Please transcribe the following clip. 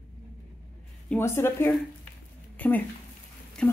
You want to sit up here? Come here. Come on.